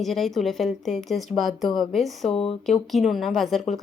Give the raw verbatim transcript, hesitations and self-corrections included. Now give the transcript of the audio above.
নিজেরাই তুলে ফেলতে জাস্ট বাধ্য হবে। সো কেউ কিনো না বাজার কলকাতা।